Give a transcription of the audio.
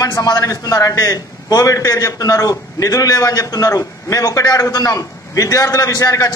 సమాధానం ఇస్తున్నారంటే కోవిడ్ పేరు చెప్తున్నారు, నిధులు లేవని చెప్తున్నారు. మేము ఒక్కటే అడుగుతున్నాం, విద్యార్థుల విషయానికి.